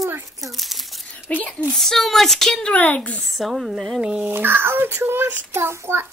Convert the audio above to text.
We're getting so much Kinder Eggs. So many. Oh, too much chocolate.